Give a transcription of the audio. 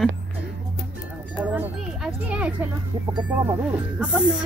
Así es, échelo. Sí, porque estaba maduro. Ah, pues no.